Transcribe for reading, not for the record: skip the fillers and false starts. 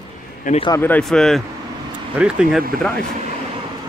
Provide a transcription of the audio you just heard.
En ik ga weer even richting het bedrijf.